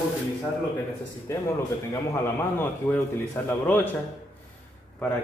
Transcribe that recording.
Utilizar lo que necesitemos, lo que tengamos a la mano. Aquí voy a utilizar la brocha para